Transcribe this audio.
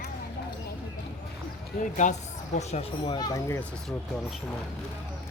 এই গাছ বর্ষার সময় ভেঙে গেছে স্রোতে অনেক সময়।